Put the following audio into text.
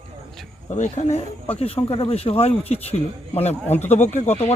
তবে এখানে পাখির সংখ্যাটা বেশি হওয়াই উচিত ছিল, মানে অন্ততপক্ষে গতবার।